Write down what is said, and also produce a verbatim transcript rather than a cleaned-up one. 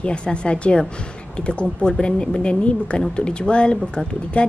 Hiasan saja. Kita kumpul benda ni, benda ni bukan untuk dijual, bukan untuk digadai.